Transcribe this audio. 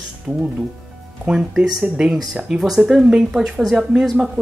Estudo com antecedência. E você também pode fazer a mesma coisa.